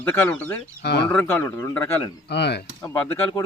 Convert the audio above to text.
బద్దకాలు ఉంటుంది, గుండ్రం కాలు ఉంటుంది, రెండు రకాలండి. ఆ బద్దకాలు కూడా.